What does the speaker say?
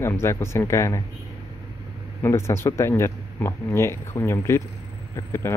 Ẩm da của Senka này. Nó được sản xuất tại Nhật, mỏng nhẹ, không nhầm rít, đặc biệt là.